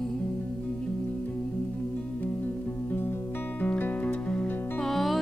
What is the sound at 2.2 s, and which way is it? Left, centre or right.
Music, left.